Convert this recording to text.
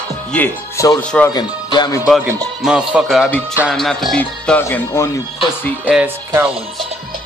Yeah, shoulder shrugging, got me bugging. Motherfucker, I be trying not to be thugging on you pussy ass cowards.